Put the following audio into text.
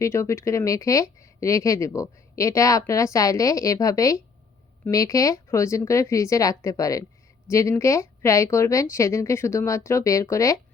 পিঠ ওপিঠ করে মেখে রেখে দেব। এটা আপনারা চাইলে এভাবেই মেখে ফ্রোজেন করে ফ্রিজে রাখতে পারেন। যেদিনকে ফ্রাই করবেন সেদিনকে শুধুমাত্র বের করে।